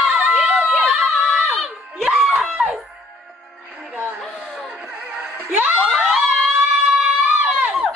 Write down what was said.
Yes! Oh my god. Yes!